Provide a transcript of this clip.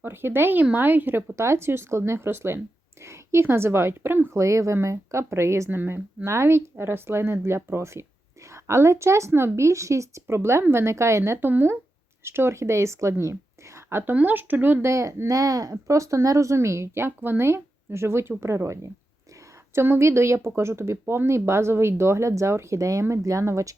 Орхідеї мають репутацію складних рослин. Їх називають примхливими, капризними, навіть рослини для профі. Але чесно, більшість проблем виникає не тому, що орхідеї складні, а тому, що люди просто не розуміють, як вони живуть у природі. В цьому відео я покажу тобі повний базовий догляд за орхідеями для новачків.